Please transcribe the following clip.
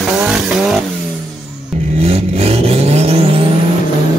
(no speech)